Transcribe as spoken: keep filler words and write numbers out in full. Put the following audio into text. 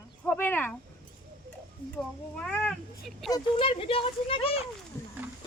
হবে না ভগবান। চুলের ভিডিও করছিস নাকি?